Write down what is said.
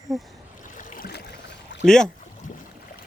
Lia.